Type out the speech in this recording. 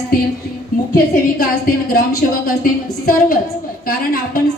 असतील, मुख्य सेविका असतील, ग्रामसेवक असतील, सर्वच, कारण आपण.